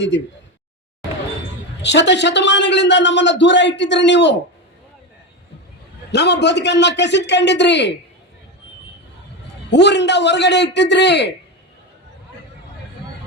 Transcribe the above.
ಇದ್ದೀವಿ. ಶತಶತಮಾನಗಳಿಂದ ನಮ್ಮನ್ನ ದೂರ ಇಟ್ಟಿದ್ರಿ ನೀವು, ನಮ್ಮ ಬದುಕನ್ನ ಕಸಿದ್ಕೊಂಡಿದ್ರಿ, ಊರಿಂದ ಹೊರಗಡೆ ಇಟ್ಟಿದ್ರಿ.